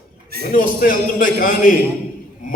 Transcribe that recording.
ఇవన్నీ వస్తాయి, వెళ్తుంటాయి. కానీ.